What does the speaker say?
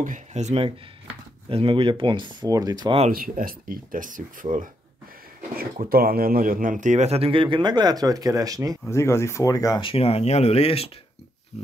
Ez meg ugye pont fordítva áll, úgyhogy ezt így tesszük föl. És akkor talán olyan nagyot nem tévedhetünk. Egyébként meg lehet rajta keresni az igazi forgás irány jelölést.